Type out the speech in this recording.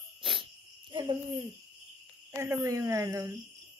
Alam mo yung ano,